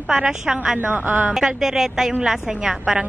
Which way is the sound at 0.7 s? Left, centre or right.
Right.